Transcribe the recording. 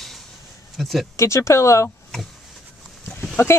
That's it. Get your pillow. Okay.